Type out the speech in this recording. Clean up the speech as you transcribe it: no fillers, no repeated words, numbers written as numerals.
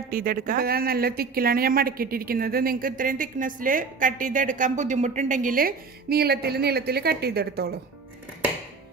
Cut ചെയ്തെടുക്കുക. നല്ല തിക്കിലാണ് ഞാൻ മടക്കിയിട്ടിരിക്കുന്നത്. നിങ്ങൾക്ക് ഇത്രയും തിക്നെസ്സിൽ കട്ട് ചെയ്തെടുക്കാൻ ബുദ്ധിമുട്ടുണ്ടെങ്കിൽ നീളത്തിൽ നീളത്തിൽ കട്ട് ചെയ്തെടുത്തോളൂ.